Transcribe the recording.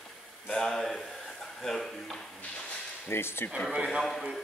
May I help you? These two people. Everybody help.